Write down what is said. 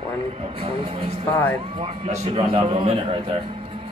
1:25. That should run down to a minute right there.